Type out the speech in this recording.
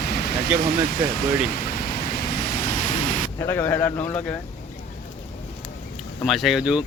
અત્યારે અમે જ છે બોયડી. હેડા કે હેડા નો લાગે. તમાશા હજુ.